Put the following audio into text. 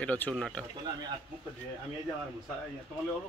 এটা হচ্ছে ওড়নাটা। আমি এই যে আমার তোমার।